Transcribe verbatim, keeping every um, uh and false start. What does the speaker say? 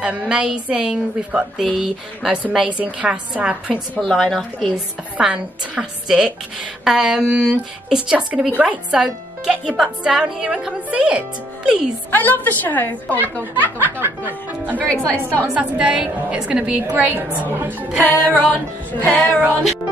Amazing. We've got the most amazing cast. Our principal lineup is fantastic. Um, it's just gonna be great. So get your butts down here and come and see it, please. I love the show. Go, go, go, go, go, go. I'm very excited to start on Saturday. It's gonna be great. Pair on, pair on.